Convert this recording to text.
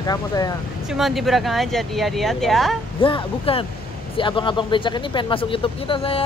Kamu saya. Cuma di belakang aja dia lihat ya. Enggak, bukan. Si abang-abang becak ini pengen masuk YouTube kita saya.